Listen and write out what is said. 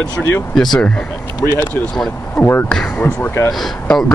Registered you? Yes, sir. Okay. Where you head to this morning? Work. Where's work at? Elk.